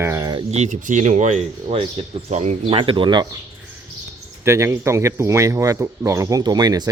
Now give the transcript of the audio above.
24 นิ้วไว้ 7.2 มาแต่โดนแล้ว แต่ยังต้องเฮ็ดตู้ใหม่ เพราะว่าดอกลำโพงตัวใหม่เนี่ยใส่